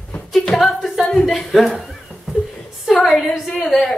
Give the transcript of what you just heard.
Kicked off the Sunday. Yeah. Sorry, I didn't see you there.